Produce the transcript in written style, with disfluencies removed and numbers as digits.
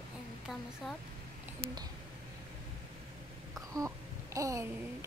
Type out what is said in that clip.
And thumbs up and